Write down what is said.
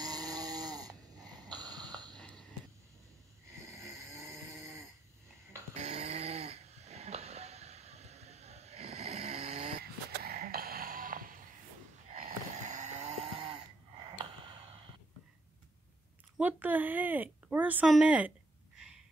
What the heck? Where's some at?